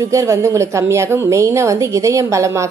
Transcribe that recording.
Sugar வந்து உங்களுக்கு கம்மியாகும். மெயினாக வந்து இதயம் பலமாக.